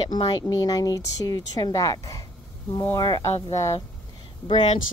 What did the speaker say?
It might mean I need to trim back more of the branches.